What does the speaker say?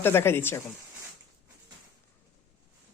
দেখাই দিচ্ছি এখন।